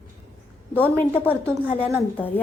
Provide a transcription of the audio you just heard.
2 मिनटं परतून झाल्यानंतर.